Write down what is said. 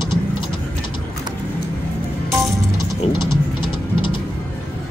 Oh.